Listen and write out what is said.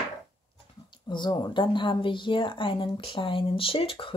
So, dann haben wir hier einen kleinen Schildkröten.